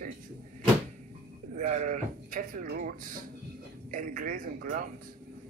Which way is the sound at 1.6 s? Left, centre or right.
Right.